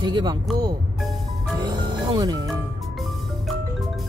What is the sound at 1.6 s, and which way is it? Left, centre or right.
Music, centre.